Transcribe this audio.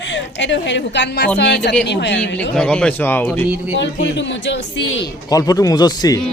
এইটো হেৰি শুকান মাছৰ চাটনি হয় আৰু এইটো। গম পাইছোঁ, উদি। কলফুলটো মুজচি। কলফুলটো মুজচি।